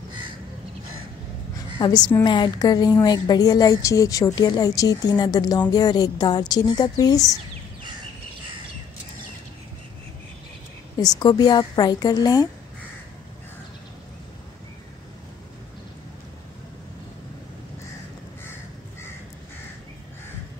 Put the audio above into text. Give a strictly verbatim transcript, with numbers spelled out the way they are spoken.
अब इसमें मैं ऐड कर रही हूँ एक बड़ी इलायची, एक छोटी इलायची, तीन अदद लौंगे और एक दालचीनी का पीस। इसको भी आप फ्राई कर लें।